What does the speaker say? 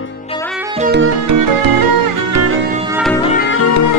(no speech)